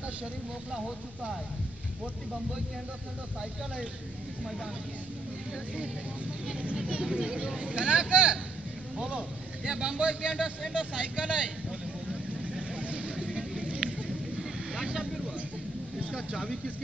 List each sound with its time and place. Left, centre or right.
0.7 s speech: centre
7.1 s speech: centre
7.5 s speech: right
9.7 s speech: right
12.7 s vehicle: right
14.7 s vehicle: centre
16.1 s speech: centre